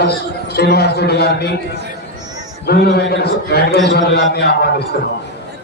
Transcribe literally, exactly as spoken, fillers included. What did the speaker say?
శ్రీనివాస్ రెడ్డి గారిని, జూలు వెంకట వెంకటేశ్వర గారిని ఆహ్వానిస్తున్నాం.